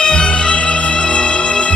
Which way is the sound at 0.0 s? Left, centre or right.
Left.